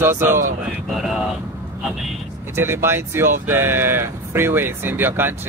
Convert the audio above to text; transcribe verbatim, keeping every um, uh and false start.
Also, Way, but uh, I mean, it reminds you of the freeways in your country.